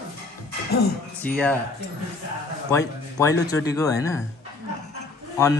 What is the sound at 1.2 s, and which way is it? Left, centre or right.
Speech, centre.